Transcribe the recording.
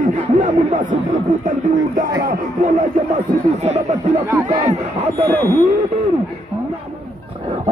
Namun masih perebutan di udara, bolanya masih bisa dapat dilakukan. Ada Rohidin. Namun.